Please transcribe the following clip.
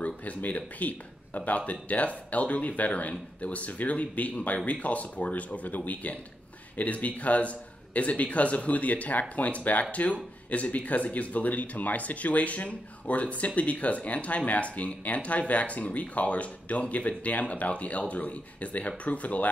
Group has made a peep about the deaf elderly veteran that was severely beaten by recall supporters over the weekend. Is it because of who the attack points back to? Is it because it gives validity to my situation? Or is it simply because anti-masking, anti-vaccine recallers don't give a damn about the elderly, as they have proved for the last